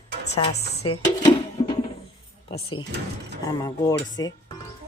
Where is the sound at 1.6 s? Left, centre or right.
Centre.